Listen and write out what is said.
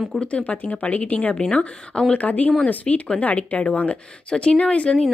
கொடுத்து பார்த்தீங்க பழகிட்டீங்க அப்படின்னா அவங்களுக்கு அதிகமாக அந்த ஸ்வீட்க்கு வந்து அடிக்ட் ஆகிடுவாங்க. ஸோ சின்ன வயசுலேருந்து இந்த